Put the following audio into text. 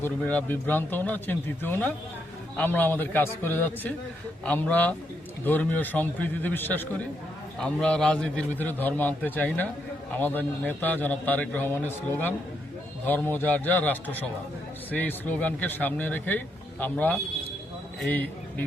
কর্মীরা বিভ্রান্তও না, চিন্তিতও না। আমরা আমাদের কাজ করে যাচ্ছি। আমরা ধর্মীয় সম্প্রীতিতে বিশ্বাস করি। আমরা রাজনীতির ভিতরে ধর্ম আনতে চাই না। আমাদের নেতা জনাব তারেক রহমানের স্লোগান, ধর্ম যার যার রাষ্ট্র সবার, সেই স্লোগানকে সামনে রেখেই আমরা এই।